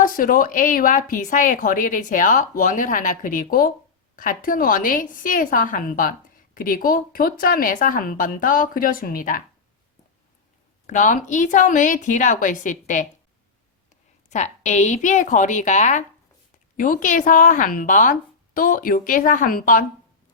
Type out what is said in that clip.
으로 A와 B 사이의 거리를 재어 원을 하나 그리고 같은 원을 C에서 한 번, 그리고 교점에서 한 번 더 그려줍니다. 그럼 이 점을 D라고 했을 때, 자, AB의 거리가 여기에서 한 번, 또 여기에서 한 번.